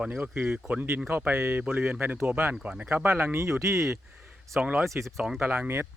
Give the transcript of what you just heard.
ตอนนี้ก็คือขนดินเข้าไปบริเวณภายในตัวบ้านก่อนนะครับ บ้านหลังนี้อยู่ที่ 242 ตารางเมตร